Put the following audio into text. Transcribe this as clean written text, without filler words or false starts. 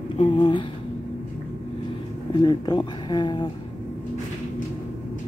And it don't have.